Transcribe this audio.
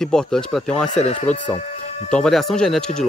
Importante para ter uma excelente produção. Então, variação genética de